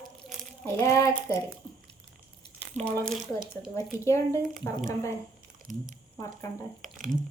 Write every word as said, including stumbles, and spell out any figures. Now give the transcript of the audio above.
അയിലക്കറി മുളകിട്ട് വെച്ചത്. വറ്റിക്കാണ്ട് വറക്കണ്ടേ? വറക്കണ്ടേ? ഉം.